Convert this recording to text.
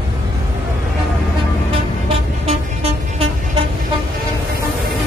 (no speech)